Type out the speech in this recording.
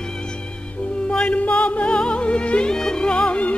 מײַן מאַמע אַלט און קראַנק.